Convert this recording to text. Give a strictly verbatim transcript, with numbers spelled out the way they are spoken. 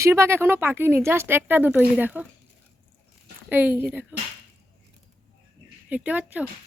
বেশিরভাগ এখনও পাকিনি, জাস্ট একটা দুটো। এই যে দেখো, এই যে দেখো, দেখতে পাচ্ছ?